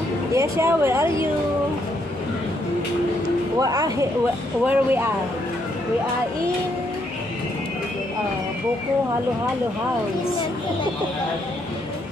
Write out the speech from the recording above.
Yesha, where are you? Where we are? We are in Buko Halo Halo House.